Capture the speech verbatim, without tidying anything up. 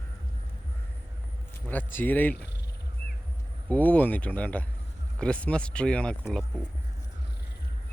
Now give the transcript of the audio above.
ഇവിടെ ചീരയിൽ പൂവ് വന്നിട്ടുണ്ട് കണ്ട, ക്രിസ്മസ് ട്രീ കണക്കുള്ള പൂ.